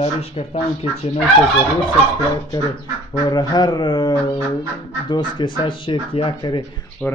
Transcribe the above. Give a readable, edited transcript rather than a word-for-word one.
गुजारिश करता हूँ कि चैनल को ज़रूर सब्सक्राइब करें और हर दोस्त के साथ शेयर किया करें। और।